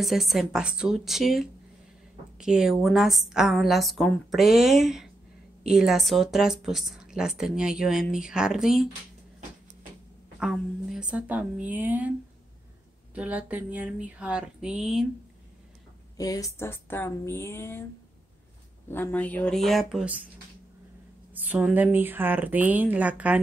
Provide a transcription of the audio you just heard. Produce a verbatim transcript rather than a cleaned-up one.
De cempasúchil, que unas uh, las compré y las otras pues las tenía yo en mi jardín. Um, esa también yo la tenía en mi jardín. Estas también, la mayoría pues son de mi jardín. La caña.